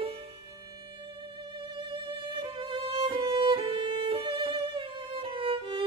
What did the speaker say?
(no speech)